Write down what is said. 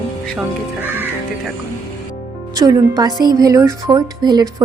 সঙ্গে থাকুন, দেখতে থাকুন। চলুন, পাশেই ভেলোর ফোর্ট। ভেলোর।